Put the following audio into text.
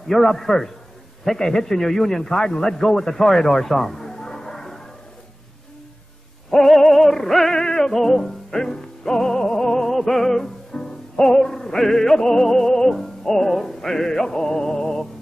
You're up first. Take a hitch in your union card and let go with the Toreador song. Toreador en garde, Toreador, Toreador.